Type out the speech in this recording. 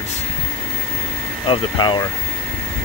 Of the power.